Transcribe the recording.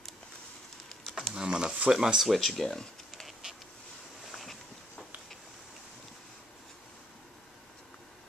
And I'm going to flip my switch again.